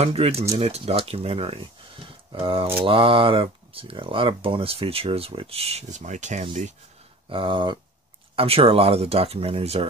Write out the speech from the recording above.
100-minute documentary. A lot of bonus features, which is my candy. I'm sure a lot of the documentaries are